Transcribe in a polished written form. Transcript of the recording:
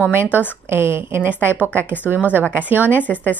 Momentos en esta época que estuvimos de vacaciones. Este es